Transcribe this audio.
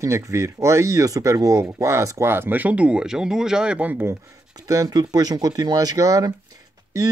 Tinha que vir. Olha aí o super golo. Quase, quase. Mas são duas. São duas já é bom, bom. Portanto, depois vão continuar a jogar.